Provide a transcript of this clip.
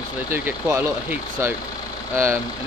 So they do get quite a lot of heat soak, and